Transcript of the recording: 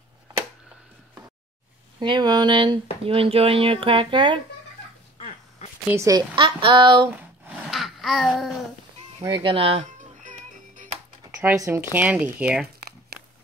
Hey, Ronan, you enjoying your cracker? Can you say, uh-oh? Uh-oh. We're gonna try some candy here.